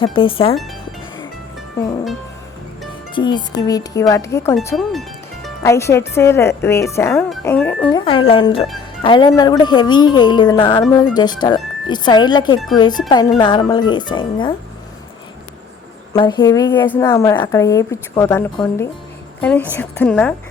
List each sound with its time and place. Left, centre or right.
0.0 s speech: centre
3.2 s a woman's voice: centre
4.5 s music: centre
5.6 s a woman's voice: centre
8.0 s a woman's voice: centre
16.1 s a woman's voice: centre